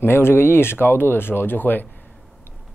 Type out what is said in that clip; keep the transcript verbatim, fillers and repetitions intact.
没有这个意识高度的时候，就会。